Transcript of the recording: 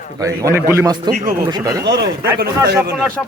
ভাই, অনেকগুলি মাছ তো 1500 টাকা। 1500, 1500।